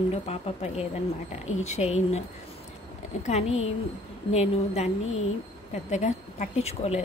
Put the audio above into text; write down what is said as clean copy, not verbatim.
Popup అయ్యేదన్నమాట ఈ chain. కానీ నేను దాన్ని పెద్దగా పట్టించుకోలేదు.